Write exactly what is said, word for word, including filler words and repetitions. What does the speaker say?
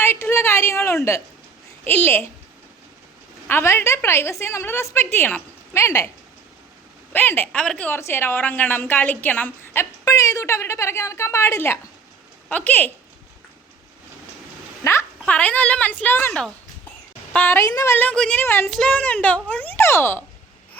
ആയിട്ടുള്ള കാര്യങ്ങളുണ്ട്, ഇല്ലേ? അവരുടെ പ്രൈവസിയെ നമ്മൾ റെസ്പെക്റ്റ് ചെയ്യണം, വേണ്ടേ? വേണ്ടേ? അവർക്ക് കുറച്ച് നേരം ഉറങ്ങണം, കളിക്കണം. എപ്പോഴും ഏതൂട്ട് അവരുടെ പിറകെ നടക്കാൻ പാടില്ല. ഓക്കെ? ഡാ, പറയുന്ന വല്ലതും മനസ്സിലാവുന്നുണ്ടോ? പറയുന്ന വല്ലതും കുഞ്ഞിന് മനസ്സിലാവുന്നുണ്ടോ? ഉണ്ടോ?